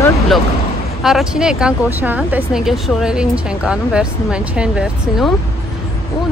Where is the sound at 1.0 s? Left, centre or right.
Centre.